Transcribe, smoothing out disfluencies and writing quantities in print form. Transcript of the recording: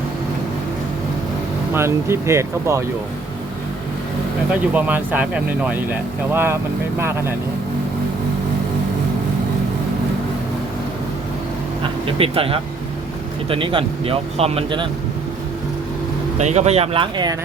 มันที่เพจเขาบอกอยู่ มันก็อยู่ประมาณ 3 แอมป์หน่อยๆนี่แหละ แต่ว่ามันไม่มากขนาดนี้ อ่ะ เดี๋ยวปิดก่อนครับ ปิดตัวนี้ก่อน เดี๋ยวคอมมันจะนั่น ตอนนี้ก็พยายามล้างแอร์นะ